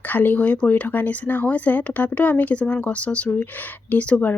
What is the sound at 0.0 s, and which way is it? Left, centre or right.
Speech, left.